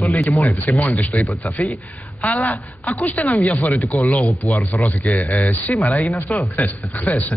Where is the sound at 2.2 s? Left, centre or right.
Left.